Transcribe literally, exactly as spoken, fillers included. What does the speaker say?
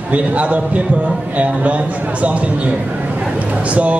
With other people and learn something new. So.